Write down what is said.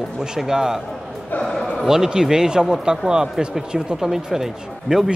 Vou chegar o ano que vem já vou estar com uma perspectiva totalmente diferente. Meu